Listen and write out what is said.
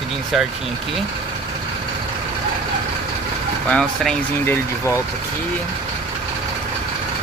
Tudinho certinho aqui. Põe uns trenzinhos dele de volta aqui.